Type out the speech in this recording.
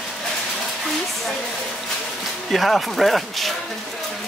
Please? You have ranch.